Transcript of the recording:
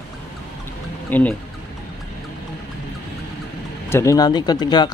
Ini. Jadi nanti ketika